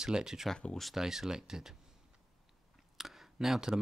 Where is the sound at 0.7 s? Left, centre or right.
Centre.